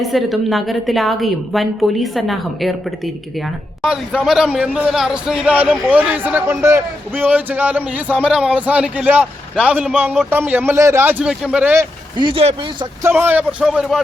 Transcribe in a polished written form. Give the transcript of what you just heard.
പരിസരത്തും നഗരത്തിലാകെയും വൻ പോലീസ് സന്നാഹം ഏർപ്പെടുത്തിയിരിക്കുകയാണ്. ഈ സമരം എന്തിനെ അറസ്റ്റ് ചെയ്താലും പോലീസിനെ കൊണ്ട് ഉപയോഗിച്ച കാലം ഈ സമരം അവസാനിക്കില്ല. രാഹുൽ മാങ്കൂട്ടം MLA രാജിവെക്കും വരെ BJP ശക്തമായ പ്രക്ഷോഭ പരിപാടി.